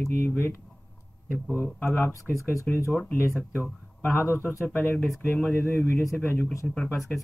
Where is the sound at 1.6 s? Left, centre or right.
Left.